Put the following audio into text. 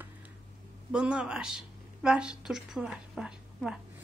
Bana ver. Ver turpu ver. Ver. Ver.